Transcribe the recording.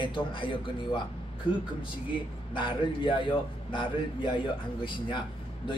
애통하였거니와 그 금식이 나를 위하여 나를 위하여 한 것이냐?